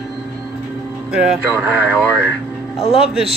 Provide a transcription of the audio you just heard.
Yeah. John, hi, how are you? I love this.